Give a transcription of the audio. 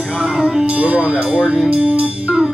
God. Whoever on that organ.